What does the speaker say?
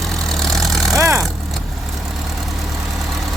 เออ